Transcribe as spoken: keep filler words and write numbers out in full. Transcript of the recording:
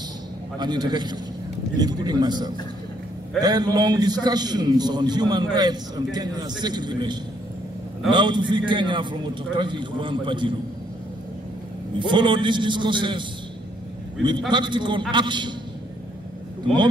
And intellectuals, including myself, held long discussions on human rights and Kenya's second relation, and how to free Kenya from autocratic one-party rule. We followed these discourses with practical action to.